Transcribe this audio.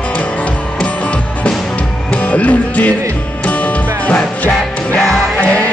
A little ditty about Jack and Diane.